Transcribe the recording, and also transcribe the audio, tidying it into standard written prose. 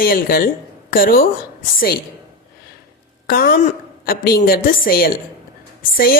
செயல்கள், கரோ செய். காம் அப்படிங்கிறது செயல்.